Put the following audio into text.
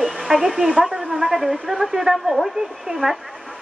激しいバトルの中で後ろの集団も追いついてきています。